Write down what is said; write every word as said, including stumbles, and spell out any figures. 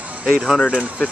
eight hundred fifty.